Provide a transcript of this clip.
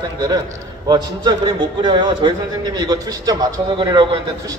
학생들은 와, 진짜 그림 못 그려요. 저희 선생님이 이거 투시점 맞춰서 그리라고 했는데 투시